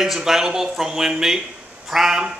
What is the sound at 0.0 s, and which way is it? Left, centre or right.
A man's voice, centre.